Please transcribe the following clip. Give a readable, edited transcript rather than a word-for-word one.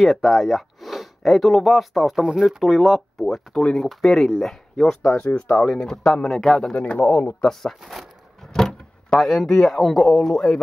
Tietää ja ei tullut vastausta, mutta nyt tuli lappu, että tuli niinku perille. Jostain syystä oli niinku tämmönen käytäntö niillä on ollut tässä. Tai en tiedä, onko ollut, ei.